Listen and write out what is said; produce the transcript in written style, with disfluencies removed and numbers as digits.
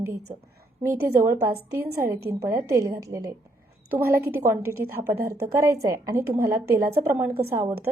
घ्यायचं. मी इथे जवळपास 3-3.5 पळ्या तेल घातलेलं आहे. तुम्हाला किती क्वांटिटीत हा पदार्थ करायचा आहे आणि तुम्हाला तेलाचं प्रमाण कसं आवडतं.